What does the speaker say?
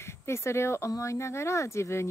で、それを思いながら自分に。